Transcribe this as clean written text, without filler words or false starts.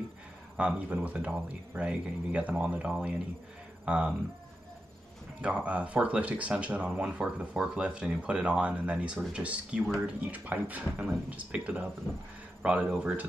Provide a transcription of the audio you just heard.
Even with a dolly, right? You can even get them on the dolly, and he got a forklift extension on one fork of the forklift, and he put it on, and then he sort of just skewered each pipe, and then just picked it up and brought it over to